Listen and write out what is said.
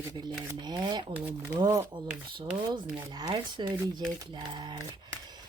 Birbirlerine olumlu, olumsuz neler söyleyecekler?